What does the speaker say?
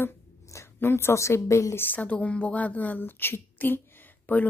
Non so se Bale è stato convocato dal CT, poi lo